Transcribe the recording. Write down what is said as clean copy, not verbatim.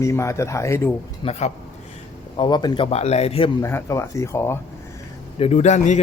มีมาจะถ่ายให้ดูนะครับ เอาว่าเป็นกระบะ rare item นะฮะกระบะสี่ขอ เดี๋ยวดูด้านนี้กัน